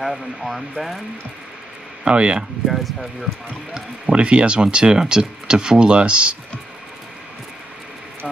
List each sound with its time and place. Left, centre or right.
0.0 s speech: centre
2.0 s speech: right
2.7 s speech: centre
3.7 s speech: right